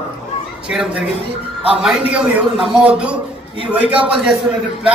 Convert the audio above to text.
చేయడం జరిగింది. ఆ మైండ్ గేమ్ ఎవరు నమ్మవద్దు. ఈ వైకాపాలు చేస్తున్న.